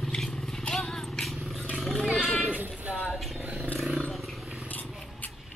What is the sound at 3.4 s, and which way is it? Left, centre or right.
Roaring cats, right.